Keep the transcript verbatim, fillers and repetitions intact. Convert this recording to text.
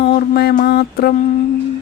ഓർമ്മ മാത്രം.